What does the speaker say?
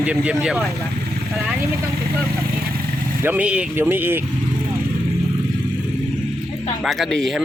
เยี่ยมเยี่ยมเยี่ยม อร่อยว่ะปลาร้านี่ไม่ต้องไปเพิ่มกับนี้นะ เดี๋ยวมีอีก เดี๋ยวมีอีก ปลากระดีใช่ไหม